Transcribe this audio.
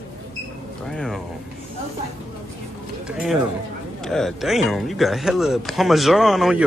Damn. Damn. God damn. You got hella Parmesan on your.